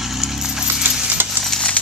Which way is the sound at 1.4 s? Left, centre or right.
Right.